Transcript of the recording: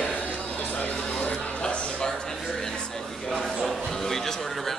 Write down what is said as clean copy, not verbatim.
Just talked to the bartender and said, you guys are good. We just ordered a round.